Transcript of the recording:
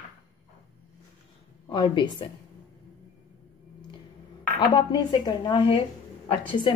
और बेसन। अब आपने इसे करना है अच्छे से।